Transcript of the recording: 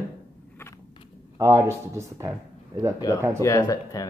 Just the pen. Is that the pencil? Yeah, pen? That pen.